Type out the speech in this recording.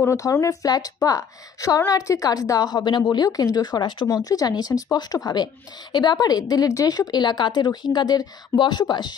কোনো ধরনের ফ্ল্যাট বা শরণার্থী কার্ড দেওয়া হবে না বলেও কেন্দ্রীয় স্বরাষ্ট্রমন্ত্রী জানিয়েছেন স্পষ্টভাবে। এ ব্যাপারে দিল্লির যেসব এলাকাতে রোহিঙ্গাদের বসবাস,